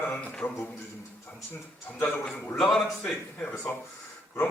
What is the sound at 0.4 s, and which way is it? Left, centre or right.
Speech, left.